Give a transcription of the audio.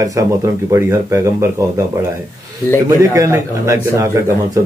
साहब मोहतरम की पढ़ी, हर पैगंबर का ओहदा बड़ा है। तो मुझे कहने आका का मनसब।